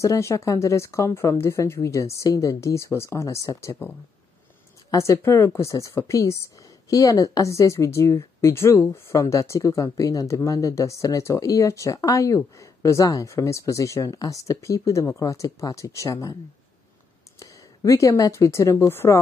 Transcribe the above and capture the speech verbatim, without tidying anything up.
Presidential candidates come from different regions, saying that this was unacceptable. As a prerequisite for peace, he and his associates withdrew, withdrew from the Atiku campaign and demanded that Senator Iyorchia Ayu resign from his position as the Peoples Democratic Party chairman. Wike met with Tinubu throughout.